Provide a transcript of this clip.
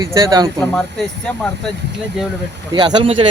ఇచ్చేద్దాం అనుకున్నా. మడత ఇస్తే మడత ఇట్లే జేబులో పెట్టుకో. ఇక అసలు ముచ్చట.